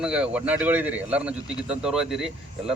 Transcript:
ನನಗೆ ಒಡನಾಡಿಗಳಿದ್ದೀರಿ, ಎಲ್ಲರ ನನ್ನ ಜೊತೆಗಿದ್ದಂಥವ್ರು ಇದ್ದೀರಿ, ಎಲ್ಲರ.